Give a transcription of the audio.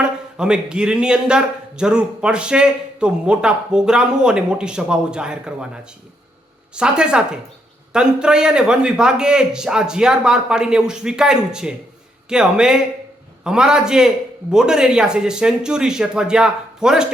અમે ગીરની અંદર જરૂર પડશે તો મોટા પ્રોગ્રામો અને મોટી સભાઓ જાહેર કરવાના છીએ. સાથે સાથે તંત્રએ અને વન વિભાગે આ જીઆર બહાર પાડીને એવું સ્વીકાર્યું છે કે અમે અમારા જે બોર્ડર એરિયા છે, જે સેન્ચુરી છે અથવા જ્યાં ફોરેસ્ટ